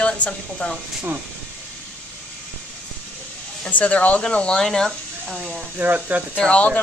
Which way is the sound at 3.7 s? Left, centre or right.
Left.